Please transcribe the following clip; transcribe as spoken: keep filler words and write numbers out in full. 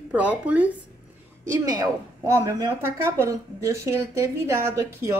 Própolis e mel. Ó, meu mel tá acabando. Deixei ele ter virado aqui, ó.